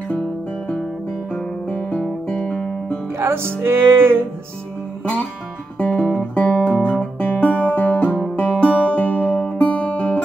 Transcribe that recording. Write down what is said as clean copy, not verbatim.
Gotta sail the sea.